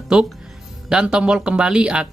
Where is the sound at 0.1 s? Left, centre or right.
Centre.